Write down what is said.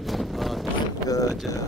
또한.